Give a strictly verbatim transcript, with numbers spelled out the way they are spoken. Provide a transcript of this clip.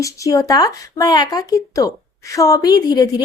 নিশ্চয়তা বা একাকিত্ব সবই ধীরে ধীরে।